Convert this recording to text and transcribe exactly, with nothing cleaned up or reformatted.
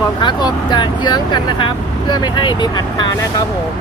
ขากบจะเยื้องกันนะครับ เพื่อไม่ให้มีอัดคานะครับผม